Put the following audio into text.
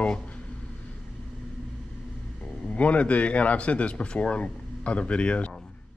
One of the, and I've said this before in other videos.